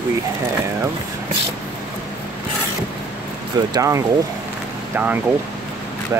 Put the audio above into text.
We have the dongle.